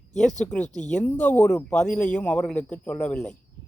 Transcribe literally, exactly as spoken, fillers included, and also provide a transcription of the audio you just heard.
இயேசு கிறிஸ்து எந்த ஒரு பதிலையும் அவர்களுக்கு சொல்லவில்லை.